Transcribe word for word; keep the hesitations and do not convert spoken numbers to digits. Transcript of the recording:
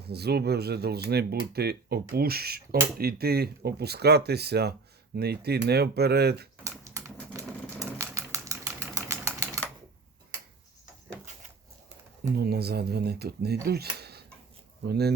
Зуби вже повинні бути опущ... о, йти, опускатися, не йти не вперед. Ну, назад вони тут не йдуть. Вони